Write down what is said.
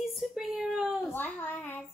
Superheroes. White has.